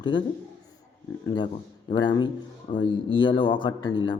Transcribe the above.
ঠিক আছে? দেখো, এবারে আমি ওই ইয়েলো ওয়াকারটা নিলাম।